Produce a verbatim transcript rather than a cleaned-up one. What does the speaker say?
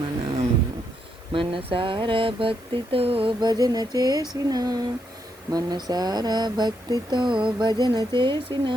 నామము. మనసారా భక్తితో భజన చేసిన, మనసారా భక్తితో భజన చేసిన.